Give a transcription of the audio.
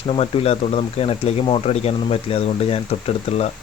മറ്റും ഇല്ലാത്തതുകൊണ്ട് നമുക്ക് കിണറ്റിലേക്ക് മോട്ടർ അടിക്കാനൊന്നും പറ്റില്ല. അതുകൊണ്ട് ഞാൻ തൊട്ടടുത്തുള്ള